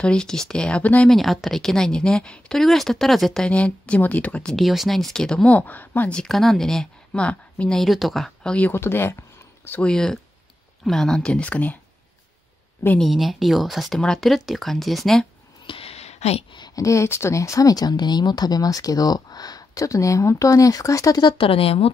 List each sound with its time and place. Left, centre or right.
0.0 s speech: centre
1.1 s a woman's voice: centre
3.4 s speech: centre
4.6 s speech: centre; by 6.1 s left
6.1 s a woman's voice: centre
7.8 s a woman's voice: centre
8.7 s speech: left
9.8 s a woman's voice: centre
13.0 s a woman's voice: centre
15.7 s a sound: left
16.7 s speech: left
21.2 s speech: left